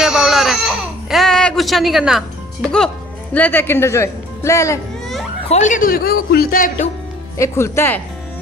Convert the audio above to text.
बावला रहा है, ए गुस्सा नहीं करना बुको, ले दे किंडर जॉय, ले ले खोल के तू देखो, वो खुलता है बेटू, ये खुलता है।